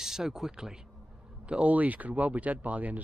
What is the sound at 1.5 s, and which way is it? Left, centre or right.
Speech, right.